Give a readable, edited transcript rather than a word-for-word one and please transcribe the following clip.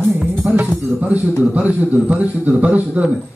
పరిశుద్ధుడు, పరిశుద్ధుడు, పరిశుద్ధుడు, పరిశుద్ధుడు, పరిశుద్ధుడు అని.